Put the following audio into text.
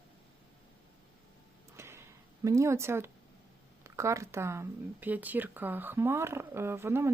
Мені оця от карта п'ятірка хмар, вона мене.